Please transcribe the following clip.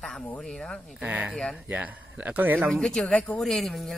Tạ mủ thì đó thì tính ra tiền. Dạ, có nghĩa là mình cứ trừ cái cũ đi thì mình.